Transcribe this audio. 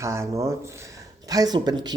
างเนาะ ไพ่สรุปเป็น